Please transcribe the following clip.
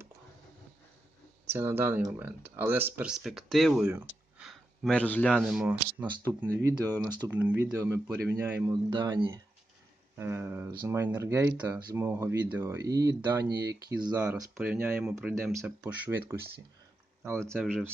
Це на даний момент. Але з перспективою ми розглянемо наступне відео. Наступним відео ми порівняємо дані з MinerGate, з мого відео, і дані, які зараз порівняємо, пройдемося по швидкості. Але це вже